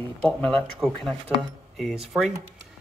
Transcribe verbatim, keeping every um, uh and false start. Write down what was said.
The bottom electrical connector is free.